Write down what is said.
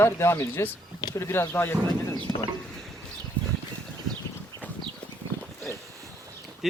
Devam edeceğiz. Şöyle biraz daha yakına gelir misin Fatih? Evet.